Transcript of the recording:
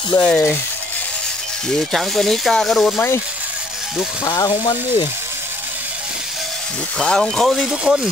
เลย ช้างตัวนี้กล้ากระโดดไหม ดูขาของมันดิ ดูขาของเขาสิทุกคน